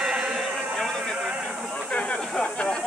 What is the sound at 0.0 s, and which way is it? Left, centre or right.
Music, centre.